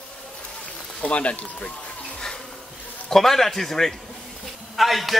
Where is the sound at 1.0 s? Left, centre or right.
Left.